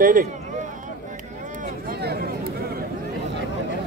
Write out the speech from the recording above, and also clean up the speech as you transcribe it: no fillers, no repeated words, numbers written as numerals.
Deylik.